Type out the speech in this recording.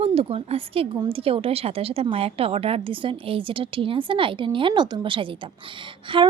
বন্ধুগণ, আজকে ঘুম থেকে ওঠার সাথে সাথে মা একটা অর্ডার দিছেন, এই যেটা টিন আছে না, এটা নিয়ে নতুন বাসায় যেতাম। কারণ।